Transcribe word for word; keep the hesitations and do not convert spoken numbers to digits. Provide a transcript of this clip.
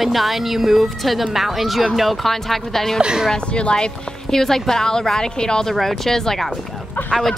A nun, you move to the mountains, you have no contact with anyone for the rest of your life. He was like, but I'll eradicate all the roaches. Like, I would go. I would.